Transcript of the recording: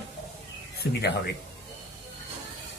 সুবিধা হবে।